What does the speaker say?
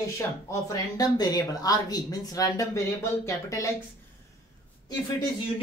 Of random variable RV means random variable capital X, if it is